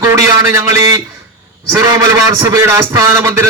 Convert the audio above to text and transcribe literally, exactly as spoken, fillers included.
കൂടിയാണ് ഞങ്ങൾ ഈ സിറോ മലബാർ സഭയുടെ ആസ്ഥാന മന്ദിരം.